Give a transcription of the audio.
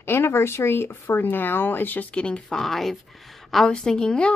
Anniversary for now is just getting 5. I was thinking, yeah,